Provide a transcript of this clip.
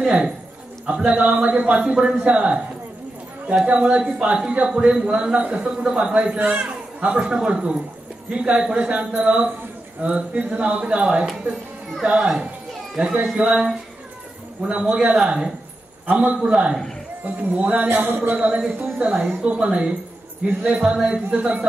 आहे. आपल्या गावामध्ये पाचवीपर्यंत शाळा आहे, त्याच्यामुळे की पाचवीच्या पुढे मुलांना कसं कुठं पाठवायचं हा प्रश्न पडतो. ठीक आहे, थोड्याशा अंतरावर तीर्थ नावाचं गाव आहे, तिथं शाळा आहे. याच्याशिवाय पुन्हा मोग्याला आहे, अहमदपूरला आहे. पण ती मोगा आणि अहमदपूरला जाणं काही सोयीचं नाही, सोपं नाही. तिथलंही फार नाही, तिथं.